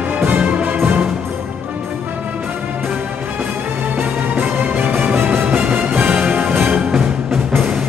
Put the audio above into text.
(no speech)